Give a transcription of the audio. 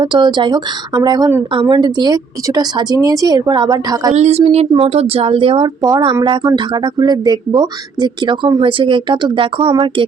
তো যাই হোক, আমরা এখন আমন্ড দিয়ে কিছুটা সাজিয়ে নিয়েছি। এরপর আবার ঢাকা 40 মিনিট মতো জাল দেওয়ার পর আমরা এখন ঢাকাটা খুলে দেখব যে কীরকম হয়েছে কেকটা। তো দেখো আমার কেক।